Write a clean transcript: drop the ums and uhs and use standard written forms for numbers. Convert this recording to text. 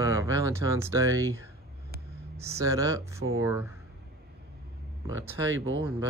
Valentine's Day setup for my table, and